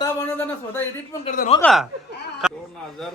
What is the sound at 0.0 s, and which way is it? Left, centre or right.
A man's voice, centre.